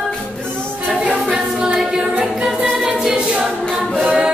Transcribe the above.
Have your friends collect your records and then change your number.